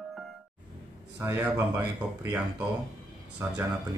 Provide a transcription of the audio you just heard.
Saya Bambang Eko Prianto, Sarjana Pendidikan.